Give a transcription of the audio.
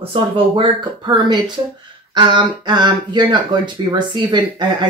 sort of a work permit. You're not going to be receiving. I